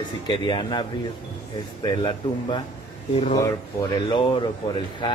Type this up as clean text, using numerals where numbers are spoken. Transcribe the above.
Si querían abrir la tumba por el oro, por el jade.